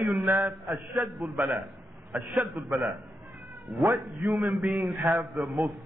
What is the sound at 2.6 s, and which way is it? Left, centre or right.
Speech, right.